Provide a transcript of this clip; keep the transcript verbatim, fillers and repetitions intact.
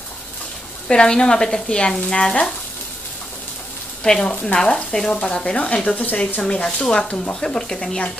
Pero a mí no me apetecía nada. Pero nada, cero patatero. Entonces he dicho, mira, tú hazte un moje, porque tenía